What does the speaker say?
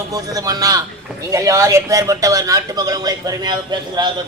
கூசுது மன்னா. நீங்கள் யார், எப்பேற்பட்டவர்? நாட்டு மக்கள் உங்களை பெருமையாக பேசுகிறார்கள்.